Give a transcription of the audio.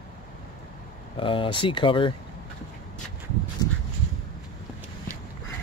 Seat cover.